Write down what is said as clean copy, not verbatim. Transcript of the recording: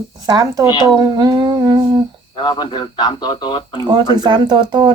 สามตัวตรง แต่ว่าเพิ่นถือสามตัวโต๊ดเพิ่น โอ้ถึงสามตัวโต